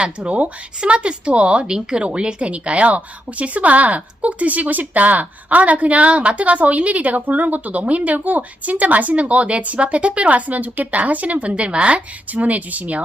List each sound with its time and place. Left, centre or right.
0.0 s speech: right